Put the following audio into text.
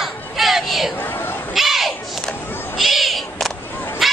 W H E.